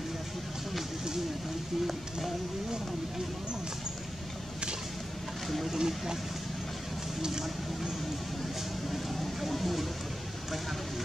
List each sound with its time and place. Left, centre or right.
5.8 s speech: centre
7.2 s speech: centre
8.8 s a sound: centre